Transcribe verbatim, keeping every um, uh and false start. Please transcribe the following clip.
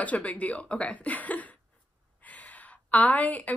Such a big deal. Okay. I am